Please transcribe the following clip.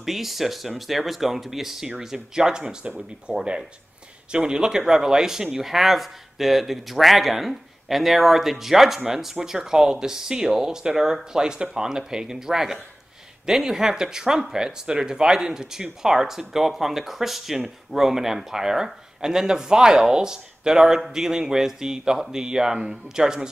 Beast systems, there was going to be a series of judgments that would be poured out. So when you look at Revelation, you have the dragon, and there are the judgments, which are called the seals, that are placed upon the pagan dragon. Then you have the trumpets that are divided into two parts that go upon the Christian Roman Empire, and then the vials that are dealing with the judgments.